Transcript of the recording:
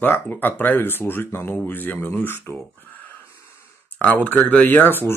Да, отправили служить на новую землю, ну и что? А вот когда я служил